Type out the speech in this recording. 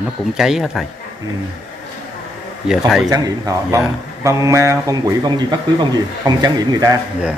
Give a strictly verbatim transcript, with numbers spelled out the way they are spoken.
Nó cũng cháy hả thầy? Ừ. không Giờ thầy có trấn yểm họ, Dạ. vong, vong ma, vong quỷ, vong gì, bất cứ vong gì, không trấn yểm người ta. Dạ.